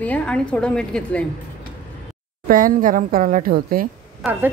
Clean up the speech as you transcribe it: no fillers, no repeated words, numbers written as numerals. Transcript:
आणि थोडं मीठ घेतलं आहे. पॅन गरम करायला ठेवते. अर्धा.